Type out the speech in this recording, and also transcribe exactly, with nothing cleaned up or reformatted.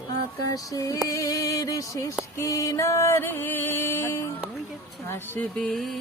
আকাশের শেষ কিনারে আসবে।